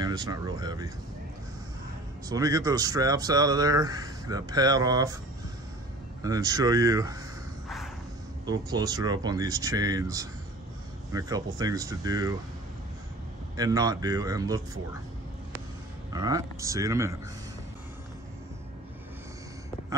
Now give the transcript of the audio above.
It's not real heavy. So let me get those straps out of there, that pad off, and then show you a little closer up on these chains and a couple things to do and not do and look for. All right, see you in a minute. All